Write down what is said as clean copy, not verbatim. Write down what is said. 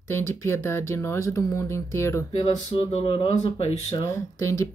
Tende piedade de nós e do mundo inteiro. Pela sua dolorosa paixão. Tende